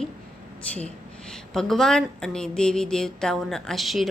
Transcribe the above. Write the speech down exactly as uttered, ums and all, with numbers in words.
છે. ભગવાન અને દેવી દેવતાઓના આશીર્વાદ.